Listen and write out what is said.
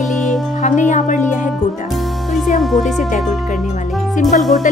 लिए हमने यहाँ पर लिया है गोटा, तो इसे हम गोटे से डेकोरेट करने वाले हैं। सिंपल गोटा।